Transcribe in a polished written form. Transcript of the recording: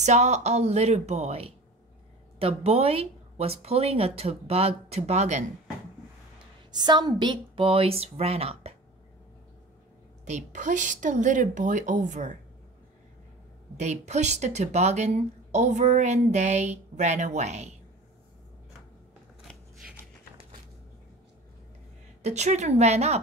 Saw a little boy. The boy was pulling a toboggan. Some big boys ran up. They pushed the little boy over. They pushed the toboggan over and they ran away. The children ran up.